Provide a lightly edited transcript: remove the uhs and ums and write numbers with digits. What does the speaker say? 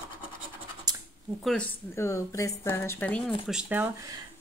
O preço da raspadinha, o custo dela.